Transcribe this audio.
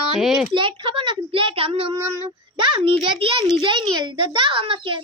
আমি কি প্লেট খাবো নাকি প্লেট? আম নম নম নম। দাও, নিজে দিয়ে নিজেই নিয়ে দাও আমাকে।